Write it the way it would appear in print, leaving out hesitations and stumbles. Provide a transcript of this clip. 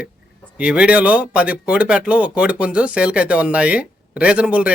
ఈ వీడియోలో 10 కోడిపెట్టలు, ఒక కోడి పుంజు సేల్కి అయితే ఉన్నాయి. రీజనబుల్.